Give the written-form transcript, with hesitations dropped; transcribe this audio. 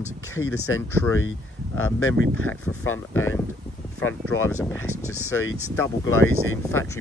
Keyless entry, memory pack for front and front drivers and passenger seats, double glazing, factory.